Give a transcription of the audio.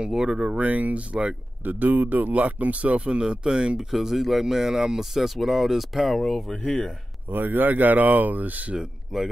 Lord of the Rings, like the dude that locked himself in the thing because he like, man, I'm obsessed with all this power over here. Like, I got all this shit. Like,